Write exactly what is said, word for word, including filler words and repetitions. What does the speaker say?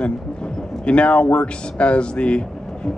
He now works as the